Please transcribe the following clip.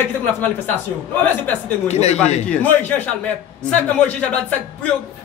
Ki te konn ap fè manifestasyon yo. Nou pa bezwen pè site non yo. Ki nèg ye? Moïse Jean Charles mèt. Sa k Moïse Jean Charles sa k pou yo.